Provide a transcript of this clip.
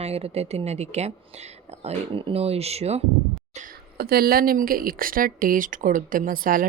ಚೆನ್ನಾಗಿರುತ್ತೆ ತಿನ್ನೋದಕ್ಕೆ, no issue. ಅವೆಲ್ಲ ನಿಮಗೆ ಎಕ್ಸ್ಟ್ರಾ ಟೇಸ್ಟ್ ಕೊಡುತ್ತೆ ಮಸಾಲ.